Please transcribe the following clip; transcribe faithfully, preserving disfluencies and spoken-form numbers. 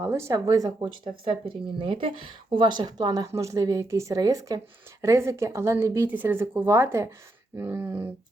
Ви захочете все перемінити. У ваших планах можливі якісь риски, ризики, але не бійтесь ризикувати.